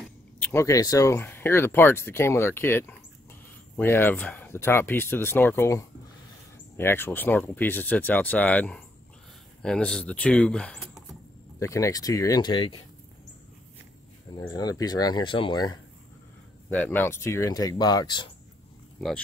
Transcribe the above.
Okay, so here are the parts that came with our kit. We have the top piece to the snorkel, the actual snorkel piece that sits outside, and this is the tube that connects to your intake. And there's another piece around here somewhere that mounts to your intake box. Not